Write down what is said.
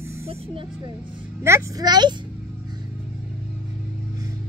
What's the next race? Next race?